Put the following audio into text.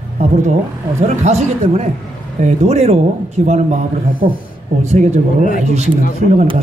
앞으로도 저는 가수이기 때문에 노래로 기부하는 마음을 갖고 온 세계적으로 알릴 수 있는 훌륭한 가수.